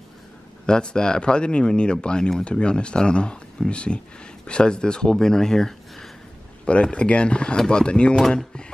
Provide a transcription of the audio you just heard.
That's that. I probably didn't even need to buy a new one, to be honest. I don't know. Let me see. Besides this whole bin right here. But again, I bought the new one.